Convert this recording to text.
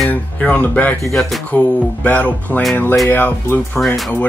And here on the back, you got the cool battle plan layout blueprint.